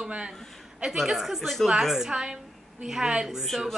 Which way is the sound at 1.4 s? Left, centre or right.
Centre.